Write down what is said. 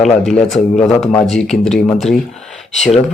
दिल्याचं विरोधात माजी केंद्रीय मंत्री शरद.